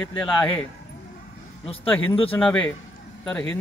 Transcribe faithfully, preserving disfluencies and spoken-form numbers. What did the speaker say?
घेतलेला आहे. नुसतं हिंदूच नव्हे तर हिंदू.